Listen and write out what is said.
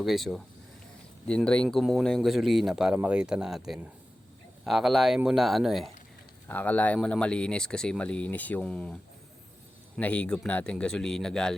Guys, oh. Dinrain ko muna yung gasolina para makita natin. Akalain mo na ano eh. Akalain mo na malinis kasi malinis yung nahigop natin gasolina galing.